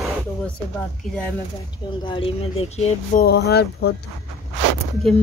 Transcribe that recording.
लोगों से बात की जाए। मैं बैठी हूँ गाड़ी में, देखिए बाहर बहुत।